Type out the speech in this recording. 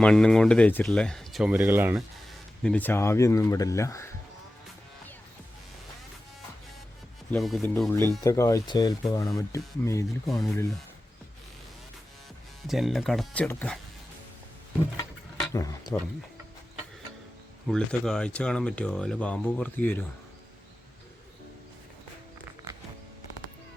മണ്ണും കൊണ്ട് തേച്ചിട്ടുള്ള ചുമരുകളാണ്. ഇതിന്റെ ചാവിയൊന്നും ഇവിടെ ഇല്ല. നമുക്കിതിന്റെ ഉള്ളിലത്തെ കാഴ്ച ചിലപ്പോൾ കാണാൻ പറ്റും. ഇതിൽ കാണൂലല്ലോ. ജനലൊക്കെ അടച്ചെടുക്കാം. ആ തുറന്നു. ഉള്ളിലത്തെ കാഴ്ച കാണാൻ പറ്റുമോ? അല്ല പാമ്പ് പുറത്തേക്ക് വരുമോ?